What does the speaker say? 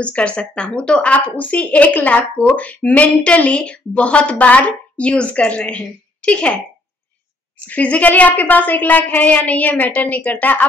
कर सकता हूं, तो आप उसी 1 लाख को मेंटली बहुत बार यूज कर रहे हैं, ठीक है। फिजिकली आपके पास 1 लाख है या नहीं है मैटर नहीं करता।